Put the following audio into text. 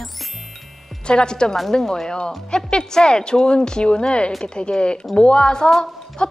제가 직접 만든 거예요. 햇빛에 좋은 기운을 이렇게 되게 모아서.